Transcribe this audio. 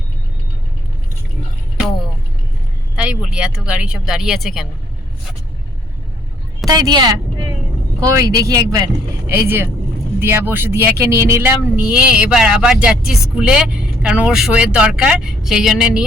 ও তাই বলি এত গাড়ি সব দাঁড়িয়ে আছে কেন? তাই দিয়া কই দেখি একবার। এই যে দিয়া বসে, দিয়াকে নিয়ে নিলাম, নিয়ে এবার আবার যাচ্ছি স্কুলে, কারণ ওর শোয়ের দরকার, সেই জন্য নিয়ে।